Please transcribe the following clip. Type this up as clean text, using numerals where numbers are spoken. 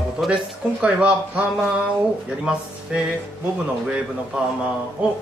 ことです。今回はパーマをやります。ボブのウェーブのパーマを